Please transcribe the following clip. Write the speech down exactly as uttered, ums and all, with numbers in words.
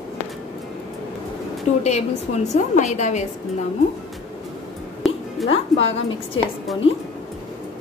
Two table spoons మైదా వేసుకుందాము. ఇలా బాగా మిక్స్ చేసుకొని.